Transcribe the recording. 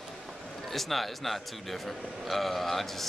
It's not too different. I just